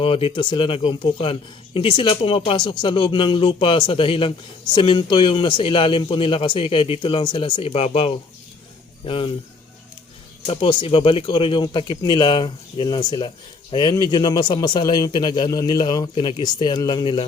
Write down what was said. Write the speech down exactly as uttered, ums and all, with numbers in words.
Oh, dito sila nag-umpukan. Hindi sila pumapasok sa loob ng lupa sa dahilang semento yung nasa ilalim po nila kasi kaya dito lang sila sa ibabaw. Yan. Tapos ibabalik ko rin yung takip nila. Yan lang sila. Ayan, medyo namasa-masa lang yung pinag-ano nila, oh, pinag-stayan lang nila.